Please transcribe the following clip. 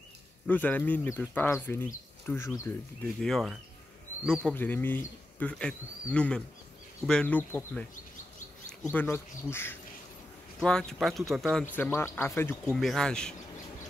Nos ennemis ne peuvent pas venir toujours de dehors. Hein. Nos propres ennemis peuvent être nous-mêmes, ou bien nos propres mains, ou bien notre bouche. Toi, tu passes tout ton temps seulement à faire du commérage.